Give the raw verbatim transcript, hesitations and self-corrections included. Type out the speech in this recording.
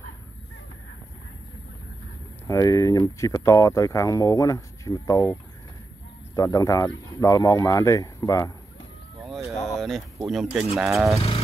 ហើយខ្ញុំជិះបន្តទៅខាងម៉ោងណាជិះម៉ូតូតើដឹងថាដល់ម៉ោងប៉ុន្មានទេបាទបងអើយនេះពួកខ្ញុំចេញដំណើរ។